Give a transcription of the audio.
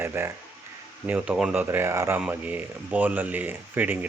ಇದೆ. ನೀವು ತೊಗೊಂಡೋದ್ರೆ ಆರಾಮಾಗಿ ಬೌಲಲ್ಲಿ ಫೀಡಿಂಗ್.